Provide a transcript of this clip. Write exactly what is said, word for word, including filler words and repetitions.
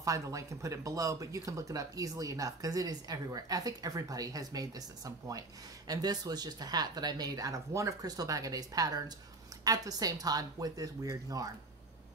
Find the link and put it below, but you can look it up easily enough because it is everywhere. I think everybody has made this at some point. And this was just a hat that I made out of one of Crystal Vagaday's patterns at the same time with this weird yarn.